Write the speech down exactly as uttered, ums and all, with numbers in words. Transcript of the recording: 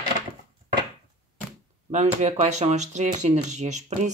Vamos ver quais são as três energias principais.